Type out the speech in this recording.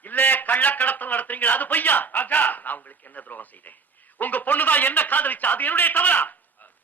இல்ல கள்ளக்கடத்தல் நடத்துறீங்களா, அது பொய்யா? ராஜா, நான் உங்களுக்கு என்ன துரோகம் செய்தேன்? உங்க பொண்ணுதான் என்ன காதலிச்சா, அது என்னுடைய தவறா?